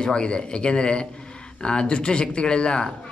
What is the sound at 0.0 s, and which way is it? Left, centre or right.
A man's voice, left.